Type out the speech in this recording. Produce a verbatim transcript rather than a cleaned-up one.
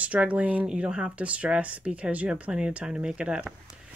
Struggling, you don't have to stress because you have plenty of time to make it up.